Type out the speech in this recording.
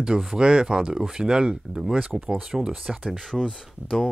De vrai, enfin, au final, de mauvaise compréhension de certaines choses dans